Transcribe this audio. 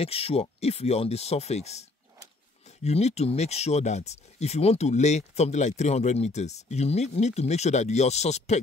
Make sure if you're on the surface, you need to make sure that if you want to lay something like 300 meters, you need to make sure that your